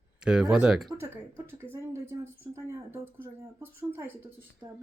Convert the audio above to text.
Na razie Władek. Poczekaj, poczekaj, zanim dojdziemy do sprzątania, do odkurzenia, posprzątajcie to, co się da.